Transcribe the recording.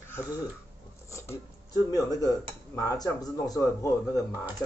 它就是你就没有那个麻酱，不是弄出来不会有那个麻酱。